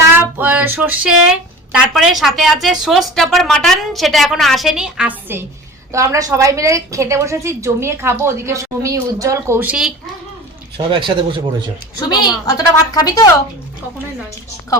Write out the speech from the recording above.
সর্ষে, তারপরে সাথে আছে show stopper mutton, সেটা এখনো আসেনি, আসছে। তো আমরা সবাই মিলে খেতে বসেছি, জমিয়ে খাবো। ওদিকে সুমি, উজ্জ্বল, কৌশিক সব একসাথে বসে পড়েছে। সুমি, অতটা ভাত খাবি তো? কখনোই নয়।